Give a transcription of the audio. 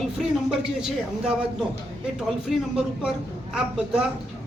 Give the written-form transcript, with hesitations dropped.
Toll free number જે છે અમદાવાદનો, એ toll free number ઉપર આપ બધા.